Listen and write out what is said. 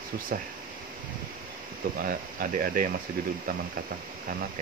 Susah untuk adik-adik yang masih duduk di taman kanak-kanak.